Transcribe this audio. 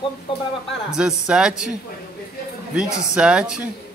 17, 27.